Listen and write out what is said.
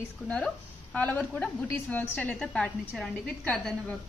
తీసుకున్నారు. All over కూడా బూటీస్ work style అయితే ప్యాటర్న్ ఇచ్చారండి విత్ కర్దన వర్క్.